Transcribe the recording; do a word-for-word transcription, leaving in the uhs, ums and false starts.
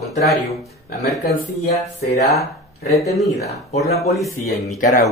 Contrario, la mercancía será retenida por la policía en Nicaragua.